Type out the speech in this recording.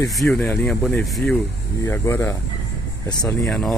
Bonneville, né? A linha Bonneville e agora essa linha nova.